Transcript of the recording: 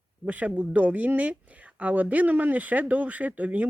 Бо ще був до війни, а один у мене ще довше, то йому.